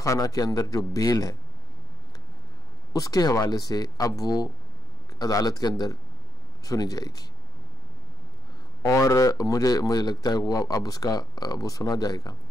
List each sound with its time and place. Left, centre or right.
0.0 s speech: left
2.9 s speech: left
8.8 s speech: left